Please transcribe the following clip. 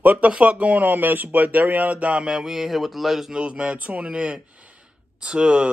What the fuck going on, man? It's your boy Derrion Don, man. We in here with the latest news, man. Tuning in to